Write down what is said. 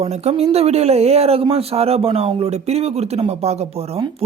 வணக்கம். இந்த வீடியோவில் ஏஆர் ரகுமான், சாரா பானு அவங்களோட பிரிவு குறித்து நம்ம பார்க்க போகிறோம்.